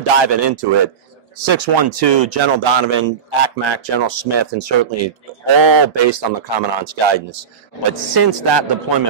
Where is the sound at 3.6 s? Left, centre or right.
Right.